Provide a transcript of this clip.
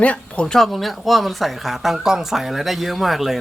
เนี่ยผมชอบตรงเนี้ยเพราะว่ามันใส่ขาตั้งกล้องใส่อะไรได้เยอะมากเลย